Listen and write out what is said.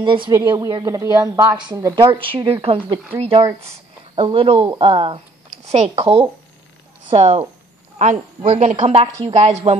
In this video, we are going to be unboxing the DartShooter. Comes with 3 darts, a little, say, colt. So, we're going to come back to you guys when